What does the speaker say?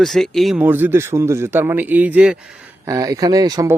রয়েছে এই মসজিদের সৌন্দর্য। তার মানে এই যে এখানে সম্ভব।